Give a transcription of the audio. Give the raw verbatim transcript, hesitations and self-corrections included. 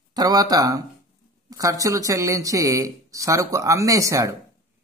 తర్వాత ఖర్చులు చెల్లించి సరుకు అమ్మేశాడు.